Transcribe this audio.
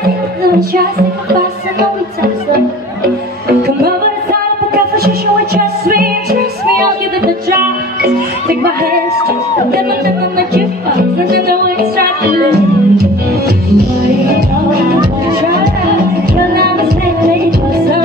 Then we try to sacrifice and we talk slow. Come over to side up a coffee, show it, trust me, I'll give it the try. Take my hands, then I'm on the jukebox, and then the way start to live. Your love is.